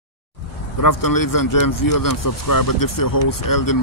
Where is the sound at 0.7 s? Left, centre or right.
Left.